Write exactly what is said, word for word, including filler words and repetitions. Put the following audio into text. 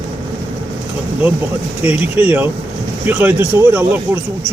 Lan bak, tehlike ya. Bir kaydırsa var ya, Allah korusun uçur.